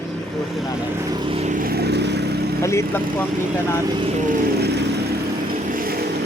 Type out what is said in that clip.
Negosyo namin. Maliit lang po ang kita namin, so.